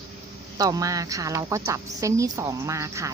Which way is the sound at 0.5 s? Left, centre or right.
Centre.